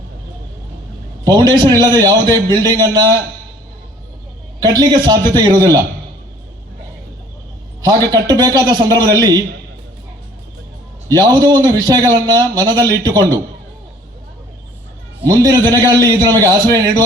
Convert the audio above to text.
Foundation ಇಲ್ಲದೆ ಯಾವುದೇ building ಅನ್ನ ಕಟ್ಟಲಿಕ್ಕೆ ಸಾಧ್ಯತೆ ಇರುವುದಿಲ್ಲ. ಹಾಗೆ ಕಟ್ಟಬೇಕಾದ ಸಂದರ್ಭದಲ್ಲಿ ಯಾವುದೋ ಒಂದು ವಿಷಯಗಳನ್ನ ಮನದಲ್ಲಿ ಇಟ್ಟುಕೊಂಡು ಮುಂದಿನ ದಿನಗಳಲ್ಲಿ ಇದು ನಮಗೆ ಆಶ್ರಯ ನೀಡುವ.